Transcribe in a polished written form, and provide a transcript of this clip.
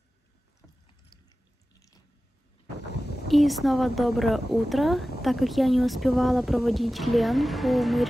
И снова доброе утро. Так как я не успевала проводить Ленку, мы